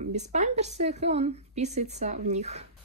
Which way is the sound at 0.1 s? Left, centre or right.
Right.